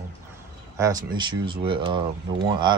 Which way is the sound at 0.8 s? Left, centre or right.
Centre.